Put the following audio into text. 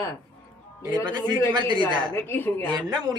என்னை பார்த்தா சிரிக்க மாதிரி தெரியுதா? வெட்டிடுங்க. என்ன மூடி?